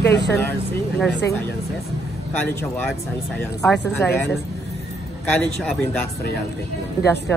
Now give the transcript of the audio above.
Education, Nursing and Nursing. Health Sciences, College of Arts and Sciences, Arts and Sciences. Then College of Industrial Technology. Industrial.